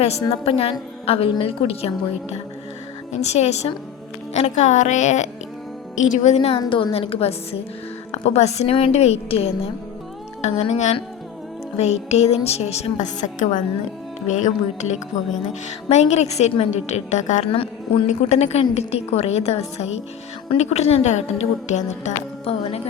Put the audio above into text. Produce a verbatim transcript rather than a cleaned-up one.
വിശന്നപ്പോൾ ഞാൻ അവിൽ മിൽക്ക് കുടിക്കാൻ പോയിട്ടാ. അതിന് ശേഷം എനിക്ക് ആറ് ഇരുപതിനാണെന്ന് തോന്നുന്നു എനിക്ക് ബസ്. അപ്പോൾ ബസ്സിന് വേണ്ടി വെയിറ്റ് ചെയ്യുന്നത്. അങ്ങനെ ഞാൻ വെയിറ്റ് ചെയ്തതിന് ശേഷം ബസ്സൊക്കെ വന്ന് വേഗം വീട്ടിലേക്ക് പോവുകയാണ്. ഭയങ്കര എക്സൈറ്റ്മെൻറ്റ് ഇട്ടിട്ടാ, കാരണം ഉണ്ണിക്കുട്ടനെ കണ്ടിട്ട് കുറേ ദിവസമായി. ഉണ്ണിക്കുട്ടൻ എന്റെ ഏട്ടന്റെ കുട്ടിയാണ് കേട്ടോ. അപ്പോൾ അവനെ.